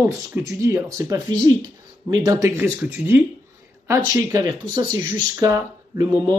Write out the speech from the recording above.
Ce que tu dis. Alors c'est pas physique, mais d'intégrer ce que tu dis. Tout ça c'est jusqu'à le moment.